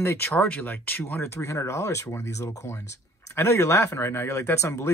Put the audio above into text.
They charge you like $200, $300 for one of these little coins. I know you're laughing right now. You're like, that's unbelievable.